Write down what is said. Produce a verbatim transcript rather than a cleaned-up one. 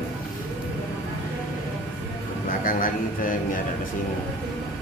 Belakang lagi saya ini agak ke sini.